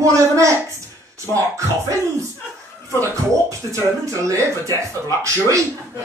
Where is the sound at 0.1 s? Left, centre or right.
Right.